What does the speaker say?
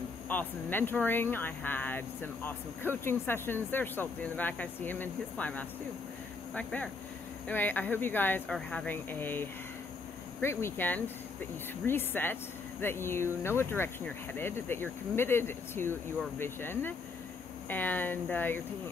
Awesome mentoring. I had some awesome coaching sessions. There's Salty in the back. I see him in his fly mask too, back there. Anyway, I hope you guys are having a great weekend, that you reset, that you know what direction you're headed, that you're committed to your vision, and you're taking